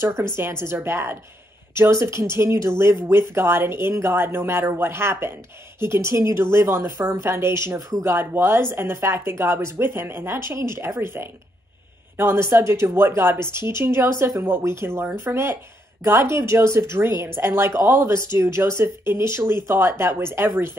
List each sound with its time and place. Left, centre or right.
0.3 s a woman's voice: right